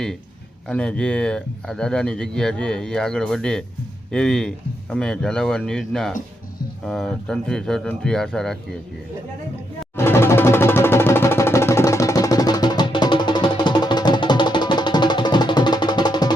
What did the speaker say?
અને જે આ દાદાની જગ્યા છે એ આગળ વધે એવી અમે ઝાલાવાડ ન્યૂઝના તંત્રી સહતંત્રી આશા રાખીએ છીએ.